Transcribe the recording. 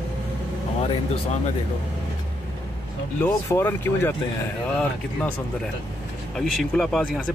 हमारे हिंदुस्तान में देखो लोग फौरन क्यों जाते हैं यार, कितना सुंदर है। अभी शिंकुला पास यहाँ से।